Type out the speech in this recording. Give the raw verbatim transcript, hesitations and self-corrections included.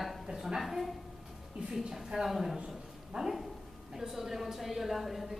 Personajes y fichas, cada uno de nosotros, ¿vale? Nosotros hemos traído las orejas de